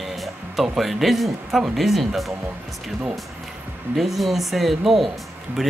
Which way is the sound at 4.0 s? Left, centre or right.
Centre.